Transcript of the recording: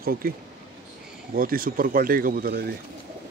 की बहुत ही super quality के कबूतर है ये।